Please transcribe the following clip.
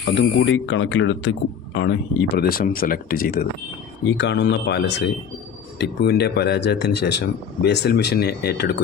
അതും കൂടി കണക്കിലെടുത്ത് ആണ് ഈ പ്രദേശം സെലക്ട് ചെയ്തത്. ഈ കാണുന്ന പാലസ് ടിപ്പുവിന്റെ പരാജയത്തിന് ശേഷം ബേസൽ മിഷൻ ഏറ്റെടുക്കുക.